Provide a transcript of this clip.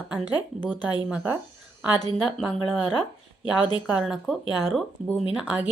ಅಂದರೆ ಭೂತಾಯಿ ಮಗ. ಆದ್ದರಿಂದ ಮಂಗಳವಾರ ಯಾವುದೇ ಕಾರಣಕ್ಕೂ ಯಾರೂ ಭೂಮಿನ.